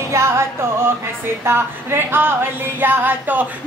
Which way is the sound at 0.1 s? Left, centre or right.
Right.